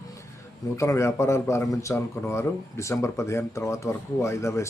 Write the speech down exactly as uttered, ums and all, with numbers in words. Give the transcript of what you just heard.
నూతన వ్యాపారాలు ప్రారంభించాలనుకున్న వారు డిసెంబర్ పదిహేను తర్వాత వరకు వాయిదా వేసి.